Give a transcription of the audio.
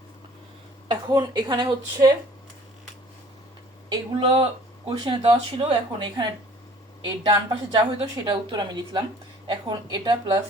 এখন এখানে হচ্ছে এগুলো কোশ্চেনে দেওয়া ছিল। এখন এখানে এই ডান পাশে যা হইতো সেটা উত্তর আমি লিখলাম। এখন এটা প্লাস।